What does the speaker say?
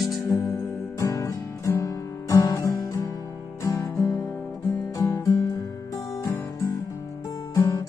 Too.